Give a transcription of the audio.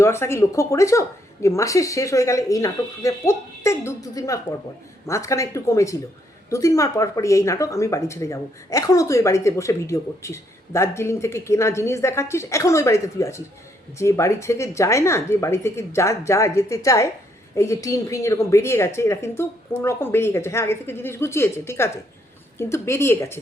ব্যবস্থা কি লক্ষ্য করেছো যে মাসের শেষ হয়ে গেলে এই নাটক শুনে প্রত্যেক 2-3 মাস পর পর, মাঝখানে একটু কমেছিল, 2-3 মাস পর পরই এই নাটক, আমি বাড়ি ছেড়ে যাবো। এখনও তুই এই বাড়িতে বসে ভিডিও করছিস, দার্জিলিং থেকে কেনা জিনিস দেখাচ্ছিস, এখন ওই বাড়িতে তুই আছিস। যে বাড়ি থেকে যায় না, যে বাড়ি থেকে যা যা যেতে চায়, এই যে টিন ফিন এরকম বেরিয়ে গেছে, এরা কিন্তু কোনো রকম বেরিয়ে গেছে। হ্যাঁ, আগে থেকে জিনিস গুছিয়েছে ঠিক আছে, কিন্তু বেরিয়ে গেছে।